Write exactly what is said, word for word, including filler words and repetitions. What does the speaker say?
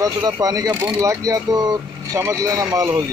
थोड़ा थोड़ा पानी का बूंद लग गया तो समझ लेना माल हो गया।